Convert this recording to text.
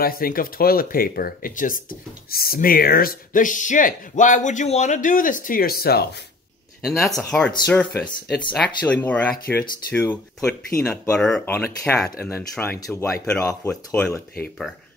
I think of toilet paper. It just smears the shit. Why would you want to do this to yourself? And that's a hard surface. It's actually more accurate to put peanut butter on a cat and then trying to wipe it off with toilet paper.